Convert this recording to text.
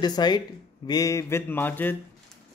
Decide we with Majid.